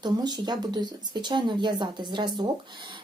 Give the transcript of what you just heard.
Тому що я буду, звичайно, в'язати зразок.